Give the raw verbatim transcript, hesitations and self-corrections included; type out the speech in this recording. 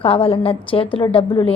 కావాలన్న చేతిలో డబ్బులు.